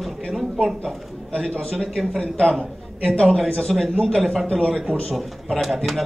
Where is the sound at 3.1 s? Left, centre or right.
Centre.